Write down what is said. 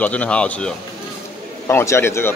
真的好好吃哦！帮我加点这个。